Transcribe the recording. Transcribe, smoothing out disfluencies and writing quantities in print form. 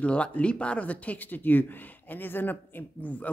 leap out of the text at you, and there's a